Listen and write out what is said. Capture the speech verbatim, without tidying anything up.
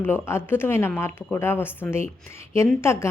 అద్భుతమైన మార్పు కూడా వస్తుంది. ఎంత.